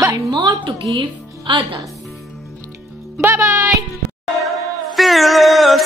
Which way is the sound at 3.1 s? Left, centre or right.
Right.